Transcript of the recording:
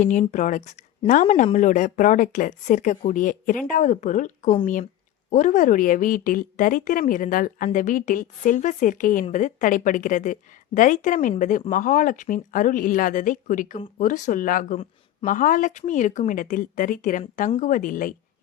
Genuine products. நாம் நம்மளோட ப்ராடக்டில் சேர்க்கக்கூடிய இரண்டாவது பொருள் கோமியம். ஒருவருடைய வீட்டில் தரித்திரம் இருந்தால் அந்த வீட்டில் செல்வ சேர்க்கை என்பது தடைப்படுகிறது. தரித்திரம் என்பது மகாலட்சுமியின் அருள் இல்லாததை குறிக்கும் ஒரு சொல்லாகும். மகாலட்சுமி இருக்கும் இடத்தில் தரித்திரம் தங்குவதில்லை.